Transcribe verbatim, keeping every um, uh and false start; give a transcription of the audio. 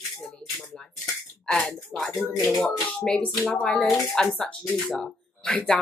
Clearly, mum life. Um, but I think I'm gonna watch maybe some Love Island. I'm such a loser. I downloaded.